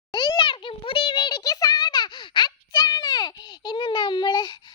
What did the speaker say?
എല്ലാവർക്കും പുതിയ വീഡിയോക്ക് സ്വാഗതം. അച്ഛാണ് ഇന്ന് നമ്മള്.